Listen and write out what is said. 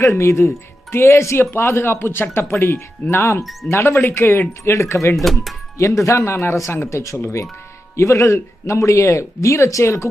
மீது தேசிய பாதுகாப்பு சட்டப்படி நாம் நடவடிக்கை எடுக்க வேண்டும் என்றுதான் நான் அரசாங்கத்தை சொல்லுவேன். இவர்கள் நம்முடைய வீரச் செயலுக்கு.